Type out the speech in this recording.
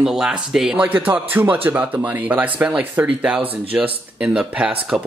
The last day. I don't like to talk too much about the money, but I spent like 30,000 just in the past couple